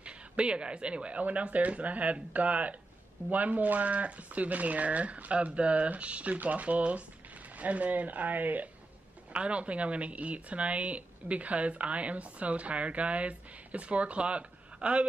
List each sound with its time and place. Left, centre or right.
0.0 s speech: right
9.3 s speech: right